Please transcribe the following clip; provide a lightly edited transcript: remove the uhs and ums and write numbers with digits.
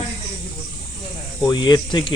ওই এর থেকে।